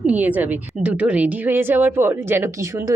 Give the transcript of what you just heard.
নিয়ে যাবে। দুটো রেডি হয়ে যাওয়ার পর যেন কি সুন্দর।